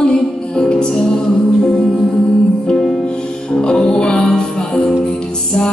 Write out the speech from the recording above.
Black toad. Oh, I finally decided.